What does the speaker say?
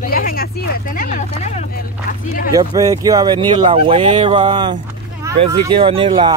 Le hacen así, ve, tenémoslo, tenémoslo. Así le Yo pensé que iba a venir la hueva. Pensé que iba a venir la